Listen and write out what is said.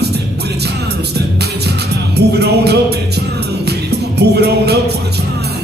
Step with a turn, step with a turn. Move it on up. Turn with it. Move it on up.